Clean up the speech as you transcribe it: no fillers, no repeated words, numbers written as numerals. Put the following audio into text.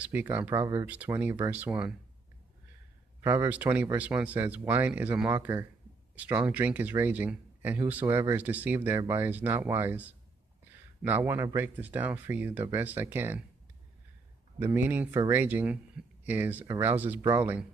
Speak on Proverbs 20, verse 1. Proverbs 20, verse 1 says, "Wine is a mocker, strong drink is raging, and whosoever is deceived thereby is not wise." Now I want to break this down for you the best I can. The meaning for raging is arouses brawling.